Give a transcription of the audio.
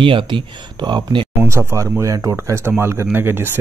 आती तो आपने कौन सा फार्मूला या टोटका इस्तेमाल करना है कि जिससे।